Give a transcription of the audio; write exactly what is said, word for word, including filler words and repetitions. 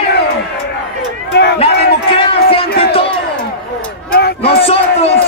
La democracia ante todo. Nosotros.